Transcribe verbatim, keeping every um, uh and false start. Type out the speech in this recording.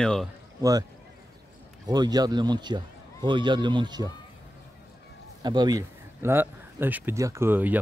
Euh, ouais. Regarde le monde qu'il y a. Regarde le monde qu'il y a. Ah bah oui, là, là je peux te dire qu'il y a